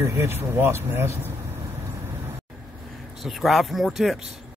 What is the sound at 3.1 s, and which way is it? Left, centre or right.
Speech, centre.